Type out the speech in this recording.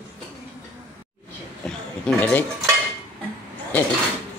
Ready?